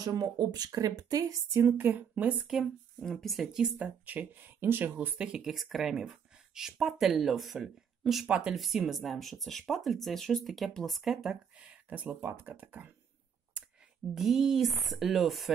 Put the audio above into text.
Можемо обшкребти стінки миски після тіста чи інших густих якихось кремів. Spatellöffel. Ну, шпатель, всі ми знаємо, що це шпатель, це щось таке плоске, так, якась лопатка така. Gießlöffel.